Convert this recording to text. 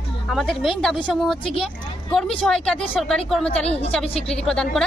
আমাদের মেইন দাবিসমূহ হচ্ছে গিয়ে কর্মী সহায়িকাদের সরকারি কর্মচারী হিসাবে স্বীকৃতি প্রদান করা।